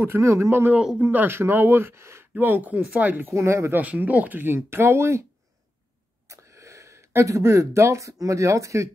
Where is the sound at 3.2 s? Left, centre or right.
Right.